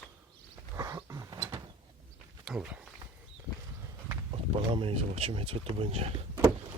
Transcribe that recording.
Dobra. Odpalamy i zobaczymy, co to będzie.